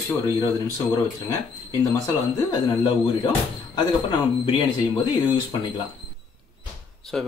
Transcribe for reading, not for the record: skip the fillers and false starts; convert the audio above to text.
ஒரு 20 நிமிஷம் ஊற வச்சுருங்க. இந்த மசாலா வந்து அது நல்லா ஊறிடும். அதுக்கப்புறம் நம்ம பிரியாணி செய்யும்போது இது யூஸ் பண்ணிக்கலாம். ஸோ.